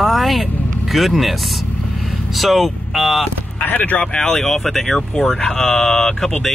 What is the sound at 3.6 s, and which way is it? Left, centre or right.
Speech, left.